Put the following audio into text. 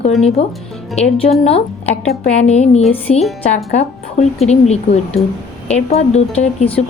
করে নিব। এর জন্য একটা প্যানে নিয়েছি 4 cup full cream liquid দুধ। এরপর দুধটাকে কিছু।